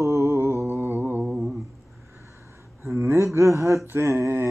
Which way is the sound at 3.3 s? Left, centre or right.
Right.